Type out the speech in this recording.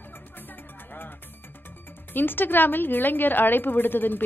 இன்ஸ்டாகிராமில் இளைஞர் அழைப்பு விடுத்ததன்.